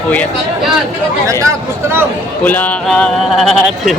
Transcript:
Po yan. Shout out, gusto lang. Pulakat.